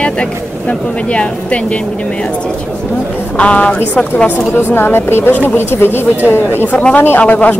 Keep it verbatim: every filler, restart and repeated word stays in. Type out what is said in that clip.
Tak nám povedia, v ten deň budeme jazdiť. A výsledky vlastne budú známe priebežne, budete vedieť, budete informovaní, alebo až